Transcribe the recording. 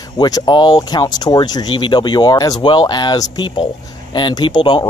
which all counts towards your GVWR, as well as people. And people don't